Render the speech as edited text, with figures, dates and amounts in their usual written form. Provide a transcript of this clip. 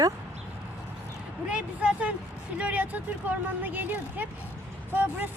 Buraya biz zaten Florya Atatürk Ormanı'na geliyorduk hep. Sonra burası